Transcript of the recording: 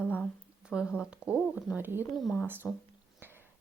В гладку однорідну масу.